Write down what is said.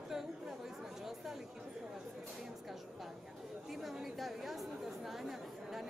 To je upravo između ostalih i Vukovarsko-srijemska županija. Time oni daju jasno do znanja da